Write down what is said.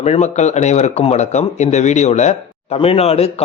தமிழ் மக்கள் அனைவருக்கும் வணக்கம். இந்த வீடியோவில் தமிழ்நாடு.